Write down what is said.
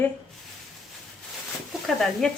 Bu kadar yeter.